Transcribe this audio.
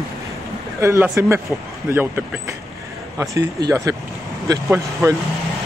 La Semefo de Yautepec. Así, y ya se, después fue el